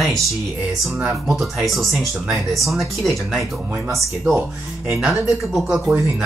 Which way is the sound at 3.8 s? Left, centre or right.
Right.